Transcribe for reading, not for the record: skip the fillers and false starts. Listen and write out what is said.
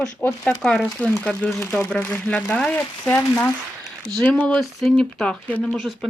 От така рослинка дуже добре виглядає. Це в нас жимолость синій птах. Я не можу.